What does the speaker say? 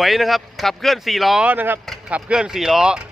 วยนะครับ ขับเคลื่อน4ล้อนะครับ ขับเคลื่อน4ล้อ